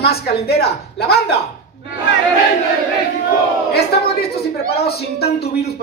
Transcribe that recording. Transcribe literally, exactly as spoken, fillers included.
Más calentera, la banda. ¡La Reina de México! Estamos listos y preparados sin tanto virus.